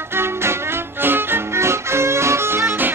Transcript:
(no speech)